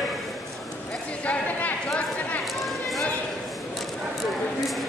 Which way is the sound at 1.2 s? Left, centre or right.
Left.